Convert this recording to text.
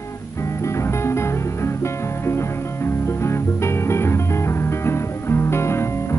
(no speech)